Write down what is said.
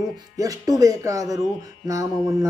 ಎಷ್ಟು ಬೇಕಾದರೂ ನಾಮವನ್ನು.